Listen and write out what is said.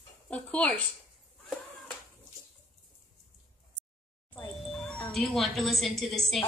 Of course. Do you want to listen to the same?